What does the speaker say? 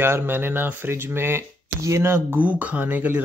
यार मैंने ना फ्रिज में ये ना गू खाने के लिए।